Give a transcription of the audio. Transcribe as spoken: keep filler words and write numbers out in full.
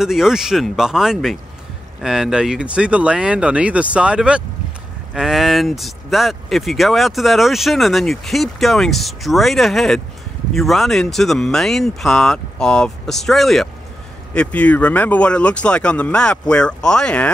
The ocean behind me, and uh, you can see the land on either side of it. And that, if you go out to that ocean and then you keep going straight ahead, you run into the main part of Australia. If you remember what it looks like on the map where I am,